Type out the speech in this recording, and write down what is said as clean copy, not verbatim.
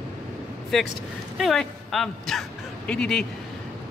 Fixed. Anyway, ADD.